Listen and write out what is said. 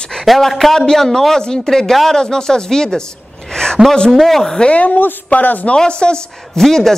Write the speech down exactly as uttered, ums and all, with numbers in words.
Ela cabe a nós entregar as nossas vidas. Nós morremos para as nossas vidas.